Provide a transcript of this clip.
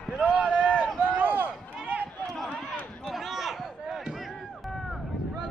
Get on it!